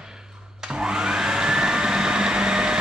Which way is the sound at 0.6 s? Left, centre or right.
Centre.